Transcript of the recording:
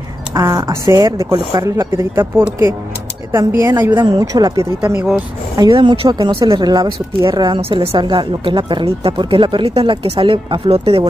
A hacer, de colocarles la piedrita, porque también ayuda mucho la piedrita, amigos. Ayuda mucho a que no se les relave su tierra, no se les salga lo que es la perlita, porque la perlita es la que sale a flote de